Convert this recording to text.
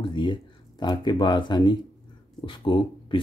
दिए ताकि बआसानी उसको।